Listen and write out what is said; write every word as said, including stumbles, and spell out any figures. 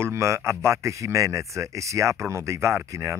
Holm abbatte Jimenez e si aprono dei varchi nella